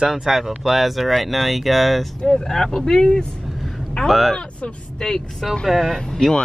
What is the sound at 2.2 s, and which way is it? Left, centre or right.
Speech, centre.